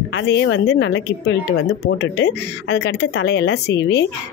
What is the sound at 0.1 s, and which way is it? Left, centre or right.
Speech, left.